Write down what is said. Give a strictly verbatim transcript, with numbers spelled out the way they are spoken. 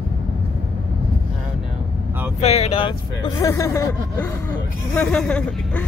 Oh no. Fair enough. Okay, oh, That's fair. Okay.